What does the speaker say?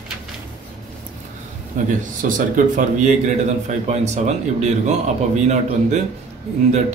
Okay, so circuit for VI greater than 5.7 இப்படி இருக்கும். அப்போ we not வந்து இந்த